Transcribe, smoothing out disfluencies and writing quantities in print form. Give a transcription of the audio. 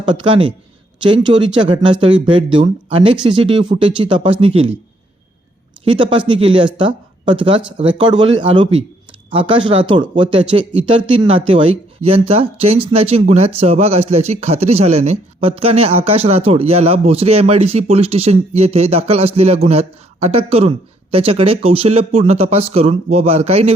पथकाने चेन चोरीच्या घटनास्थळी भेट देऊन अनेक CCTV फुटेजची तपासणी केली. ही तपासणी केली असता पथकास रेकॉर्डवरील आरोपी आकाश राठोड व त्याचे इतर तीन नातेवाईक यांचा चेन स्नॅचिंग गुन्ह्यात सहभाग असल्याची खात्री झाल्याने पथकाने आकाश राठोड याला भोसरी MIDC police station येथे दाखल असलेल्या गुन्ह्यात अटक करून त्याच्याकडे कौशल्यपूर्ण तपास करून व बारकाईने.